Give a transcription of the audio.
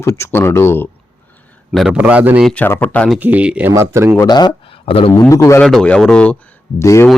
పుచ్చుకొనడు. నిరపరాధిని చెరపటానికి ఏమాత్రం కూడా అతడు ముందుకు వెళ్ళడు. ఎవరు? దేవుని.